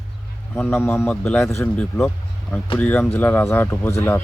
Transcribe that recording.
আমার নাম মোহাম্মদ বেলায়েত হোসেন বিপ্লব। আমি কুড়িগ্রাম জেলার রাজারহাট উপজেলার।